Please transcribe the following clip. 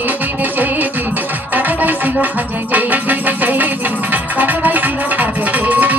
দিন যেই দিন গান গাইছিল খাজা, যেই দিন যেই দিন গান গাইছিল খাজা, যেই।